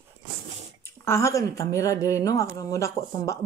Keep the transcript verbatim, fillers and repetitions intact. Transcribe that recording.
Aha kan kamera diri no, ako mo dako tong.